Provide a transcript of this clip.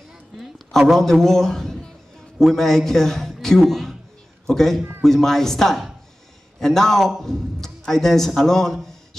Around the world, we make Cuba, okay, with my style. And now I dance alone.